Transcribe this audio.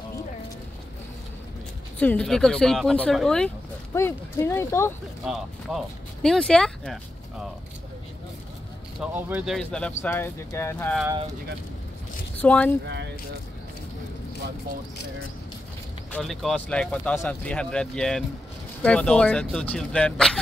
Sir, hindi kag cellphone, sir, oy. Uy, Pinoy to. Oh. Ningon siya? Yeah. Oh. So over there is the left side. You can Swan. Ride the swan boats there. It only costs like 1,300 yen. Two adults Per four. and two children, but